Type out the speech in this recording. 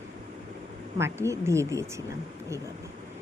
মাটি দিয়ে দিয়েছিলাম এইভাবে।